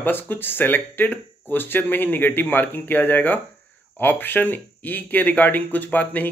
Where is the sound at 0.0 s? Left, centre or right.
Left.